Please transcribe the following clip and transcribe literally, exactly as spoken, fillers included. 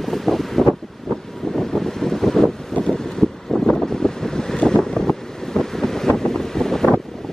(no speech)